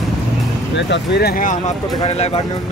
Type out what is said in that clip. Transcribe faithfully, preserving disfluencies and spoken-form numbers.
ये तस्वीरें हैं, हम आपको दिखा रहे हैं लाइव भारत न्यूज़ में।